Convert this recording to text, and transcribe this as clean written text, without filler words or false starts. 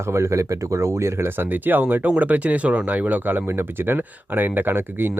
தகவல்களை பெற்றுக்கொள்கிற ஊழியர்களை சந்தித்து அவங்கள்ட்ட உங்களோட பிரச்சனையை சொல்லணும். நான் இவ்வளோ காலம் விண்ணப்பிச்சிட்டேன், ஆனால் இந்த கணக்குக்கு இன்னும்